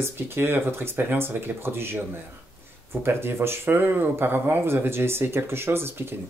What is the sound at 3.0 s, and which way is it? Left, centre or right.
Speech, right.